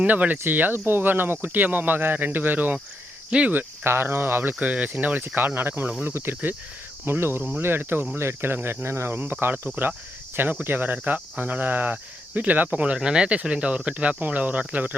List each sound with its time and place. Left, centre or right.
0.0 s speech: right
3.2 s cricket: right
3.5 s speech: right
4.6 s speech: right
13.0 s speech: centre; by 14.9 s right